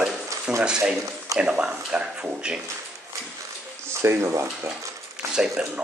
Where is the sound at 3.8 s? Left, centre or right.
Right.